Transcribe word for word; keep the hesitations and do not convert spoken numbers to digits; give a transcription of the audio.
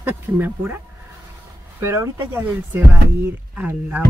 Que me apura. Pero ahorita ya él se va a ir a la